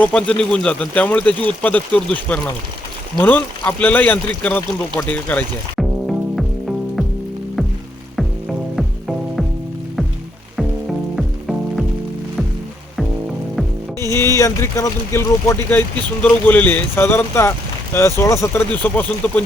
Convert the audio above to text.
रोपांचं निघून जातं आणि त्यामुळे त्याची उत्पादकतेवर दुष्परिणाम होतो. म्हणून आपल्याला यांत्रिकरणातून रोपवाटिका करायची आहे. ही यांत्रिकरणातून केलेली रोपवाटिका इतकी सुंदर उगवलेली आहे. साधारणतः 16-17 दिवसापासून तर.